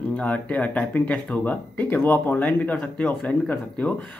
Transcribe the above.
Typing test होगा, ठीक है। वो आप ऑनलाइन भी कर सकते हो, ऑफलाइन भी कर सकते हो।